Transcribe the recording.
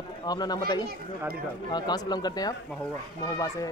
अपना नाम बताइए। हाँ, कहाँ से बिलोंग करते हैं आप? महोबा। महोबा से।